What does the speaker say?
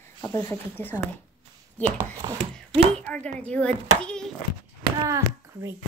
How about if I take this away? Yeah. We are gonna do a decorate.